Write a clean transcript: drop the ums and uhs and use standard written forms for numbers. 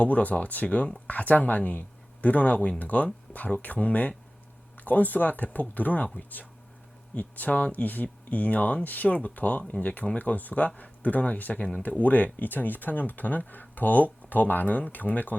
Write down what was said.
더불어서 지금 가장 많이 늘어나고 있는 건 바로 경매 건수가 대폭 늘어나고 있죠. 2022년 10월부터 이제 경매 건수가 늘어나기 시작했는데 올해 2024년부터는 더욱 더 많은 경매